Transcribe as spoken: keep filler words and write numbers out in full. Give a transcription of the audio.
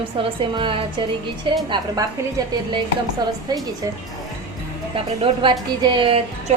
સરસ એમાં ચરી ગઈ છે. આપણે બાફેલી જ હતી એટલે એકદમ સરસ થઈ ગઈ છે. તો આપણે દોઢ વાટકી જે.